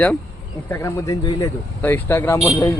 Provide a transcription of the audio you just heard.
જેમ? ઇન્સ્ટાગ્રામમાં જઈને જોઈ લેજો. તો ઇન્સ્ટાગ્રામમાં જઈને.